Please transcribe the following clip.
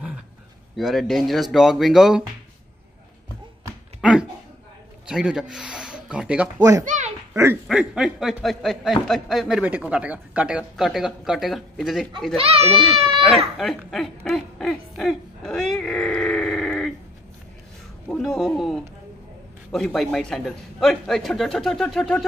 You are a dangerous dog, Bingo. Side हो जा, काटेगा। ओए मेरे बेटे को काटेगा काटेगा काटेगा काटेगा। इधर देख, इधर इधर देख। अरे अरे अरे अरे, oh no, oh he bite my sandal. ओए ओए, छोड़ छोड़ छोड़ छोड़ छोड़ छोड़।